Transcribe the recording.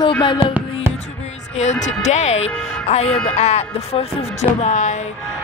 Hello, my lovely YouTubers, and today I am at the 4th of July.